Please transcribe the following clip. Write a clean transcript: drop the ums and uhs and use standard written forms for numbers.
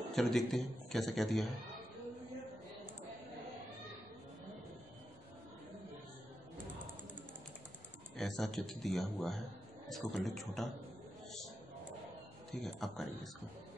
चलो देखते हैं कैसा क्या दिया है। ऐसा चित्र दिया हुआ है, इसको कर लो छोटा, ठीक है। अब करेंगे इसको।